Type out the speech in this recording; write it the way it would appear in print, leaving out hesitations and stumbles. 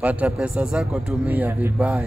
Pata pesa zako tumia vibaya.